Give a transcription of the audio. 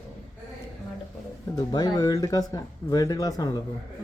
Dubai world class ആണല്ലോ ഇപ്പോൾ.